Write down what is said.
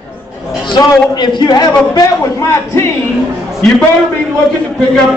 So if you have a bet with my team, you better be looking to pick up